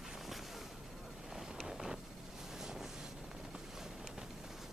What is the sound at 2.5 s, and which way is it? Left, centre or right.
Vehicle, centre.